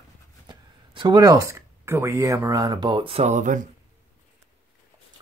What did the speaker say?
So what else can we yammer on about, Sullivan?